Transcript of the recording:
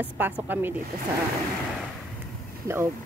Pasok kami dito sa loob.